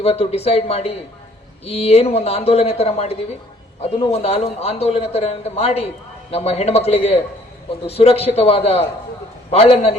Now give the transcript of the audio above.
ಇವತ್ತು ಡಿಸೈಡ್ ಮಾಡಿ ಈ ಏನು ಒಂದು ಆಂದೋಲನೆ ತರ ಮಾಡಿದೀವಿ, ಅದನ್ನು ಒಂದು ಆಂದೋಲನೆ ತರ ಮಾಡಿ ನಮ್ಮ ಹೆಣ್ಮಕ್ಳಿಗೆ ಒಂದು ಸುರಕ್ಷಿತವಾದ ಬಾಳನ್ನ.